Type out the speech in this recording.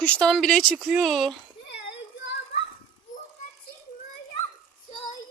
Kuştan bile çıkıyor.